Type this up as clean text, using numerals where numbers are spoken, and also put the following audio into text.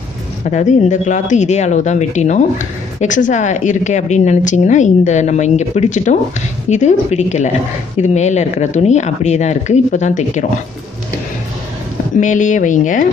அதாவது இந்த கிளாத்து இதே அளவு தான் வெட்டினோம். எக்ஸஸாக இருக்கே அப்படின்னு நினச்சிங்கன்னா இந்த நம்ம இங்கே பிடிச்சிட்டோம், இது பிடிக்கலை, இது மேலே இருக்கிற துணி அப்படியே தான் இருக்குது. இப்போ தான் தைக்கிறோம். மேலேயே வைங்க.